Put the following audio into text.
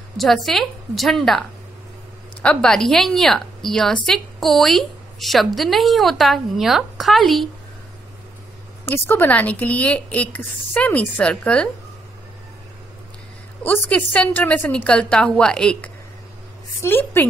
झ से झंडा। अब बारी है ञ। ञ से कोई शब्द नहीं होता, ञ खाली। इसको बनाने के लिए एक सेमी सर्कल, उसके सेंटर में से निकलता हुआ एक स्लीपिंग।